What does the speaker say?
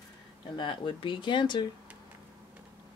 And that would be Cancer.